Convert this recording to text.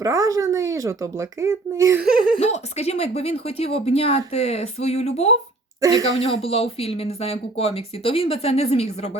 Пражений, жовто-блакитний. Ну, скажімо, якби він хотів обняти свою любов, яка у нього була у фільмі, не знаю, як у коміксі, то він би це не зміг зробити.